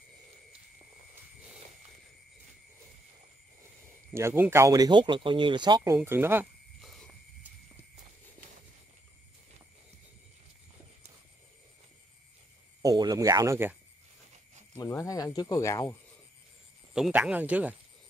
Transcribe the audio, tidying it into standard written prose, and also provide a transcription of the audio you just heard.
Giờ cuốn câu mà đi hút là coi như là sót luôn chừng đó. Ồ, lụm gạo nữa kìa. Mình mới thấy ở trước có gạo. Tủng tẳng hơn trước rồi.